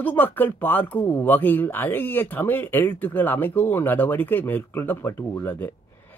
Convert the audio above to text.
பொதுமக்கள் பார்க்கும் வகையில் அழகிய தமிழ் எழுத்துக்கள் அமைக்கவும் நடவடிக்கை மேற்கொள்ளப்பட்டு உள்ளது.